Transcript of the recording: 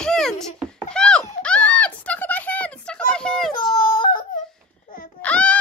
Hand! Help! Ah, it's stuck on my hand! It's stuck on my hand! Ah!